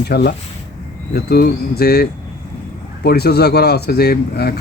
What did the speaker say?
ইনশাল্লাহ। যেহেতু যে পরিচর্যা করা আছে, যে।